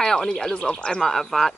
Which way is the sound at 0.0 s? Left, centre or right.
Centre.